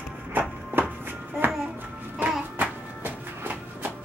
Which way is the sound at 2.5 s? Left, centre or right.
Right.